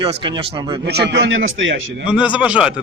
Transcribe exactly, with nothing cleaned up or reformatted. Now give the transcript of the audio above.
Хотелось, конечно, бы. Ну, чемпион не настоящий, да? Ну, не заважайте.